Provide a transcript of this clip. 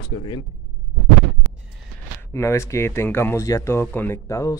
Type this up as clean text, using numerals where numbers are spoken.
Corriente. Una vez que tengamos ya todo conectado,